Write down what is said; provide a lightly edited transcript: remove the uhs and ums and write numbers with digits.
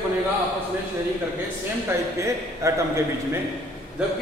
बनेगा आपस में शेयरिंग करके सेम टाइप के एटम के बीच में। जबकि।